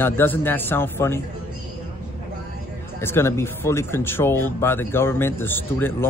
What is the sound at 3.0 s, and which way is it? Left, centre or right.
Speech, centre.